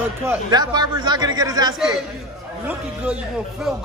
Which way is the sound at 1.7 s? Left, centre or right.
Centre.